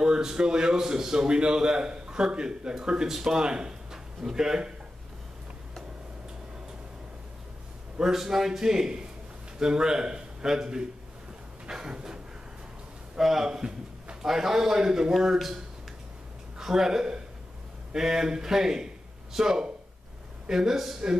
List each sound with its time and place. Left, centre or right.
0.0 s a man's voice: centre
8.0 s a man's voice: centre
11.9 s a man's voice: centre
13.2 s speech: centre
13.5 s a sound: centre
14.2 s a man's voice: centre
15.1 s a man's voice: centre